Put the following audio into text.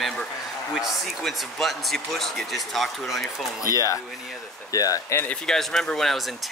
Remember which sequence of buttons you push, you just talk to it on your phone like you do any other thing. Yeah, and if you guys remember when I was in